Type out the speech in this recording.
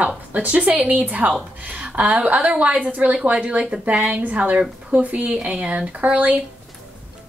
Help. Let's just say it needs help. Otherwise, it's really cool. I do like the bangs, how they're poofy and curly.